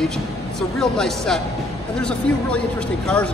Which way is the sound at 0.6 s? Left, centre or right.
Centre.